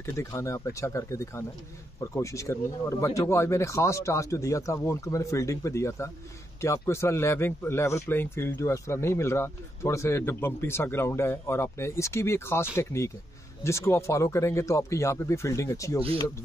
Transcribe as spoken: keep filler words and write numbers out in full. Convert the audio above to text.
के दिखाना है, आप अच्छा करके दिखाना है और कोशिश करनी है। और बच्चों को आज मैंने ख़ास टास्क जो दिया था वो उनको मैंने फील्डिंग पे दिया था कि आपको इस तरह levelling level playing field जो है इस तरह नहीं मिल रहा, थोड़ा से बम्पी सा ग्राउंड है और आपने इसकी भी एक ख़ास टेक्निक है जिसको आप फॉलो करेंगे तो आपकी यहाँ पे भी फील्डिंग अच्छी होगी।